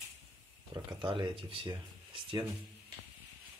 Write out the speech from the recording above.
Прокатали эти все стены.